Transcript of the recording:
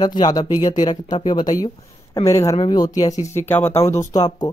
तो ज़्यादा पी गया, तेरा कितना पिया बताइए। मेरे घर में भी होती है ऐसी चीज़ें, क्या बताऊँ दोस्तों आपको।